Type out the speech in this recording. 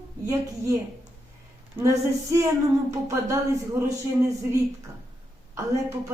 як є. На засіяному попадались горошини зрідка, але попадались.